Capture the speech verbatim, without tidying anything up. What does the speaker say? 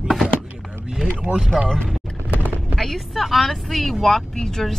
We got, we got that V eight horsepower. I used to honestly walk these Georgia